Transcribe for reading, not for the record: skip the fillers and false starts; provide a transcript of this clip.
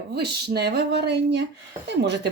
Вишневе варення. Ви можете